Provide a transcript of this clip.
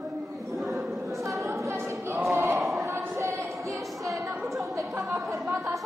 Szarlotka się piecze, także jeszcze na początek kawa, herbata.